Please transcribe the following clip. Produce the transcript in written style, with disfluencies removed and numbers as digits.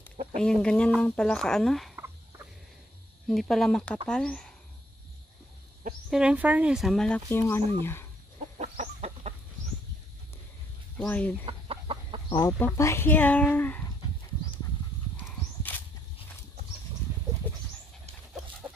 Ayan, ganyan lang pala ka ano. Hindi pala makapal. Pero in fairness, malaki yung ano niya. Wide. Oh, Papa here.